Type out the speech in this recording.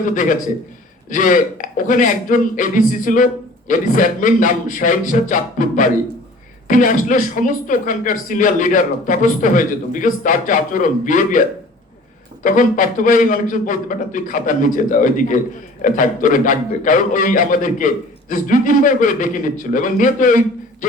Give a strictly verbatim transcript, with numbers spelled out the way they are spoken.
দেখেছে যে ওখানে একজন এডিসি ছিল, এডিসি অ্যাডমিন, নাম শাহিন শাহ, চাঁদপুর বাড়ি। তিনি আসলে সমস্ত ওখানকার সিনিয়র লিডাররা তটস্থ হয়ে যেত, because তার যে আচরণ, বিহেভিয়ার। তখন পার্থ ভাই অনেক সময় বলতে পারত, তুই খাতার নিচে যা, ওইদিকে থাক, তোরে ডাকবে। কারণ ওই আমাদেরকে জাস্ট দুই তিনবার করে ডেকে নিচ্ছিল এবং নিয়ে তো ওই যে।